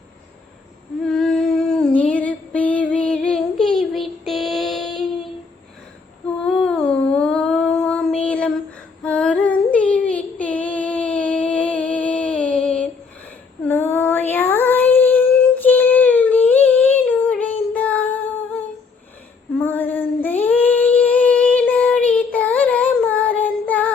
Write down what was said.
நெருப்பை விழுங்கி விட்டேன், ஓ அமிலம் அருந்தி விட்டேன். நோயாய் நெஞ்சில் நீ நுழைந்தாய், மருந்தை ஏனடி தர மறந்தாய்.